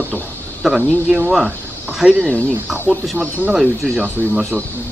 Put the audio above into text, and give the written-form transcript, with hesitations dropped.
と。だから人間は入れないように囲ってしまって、その中で宇宙人遊びましょう。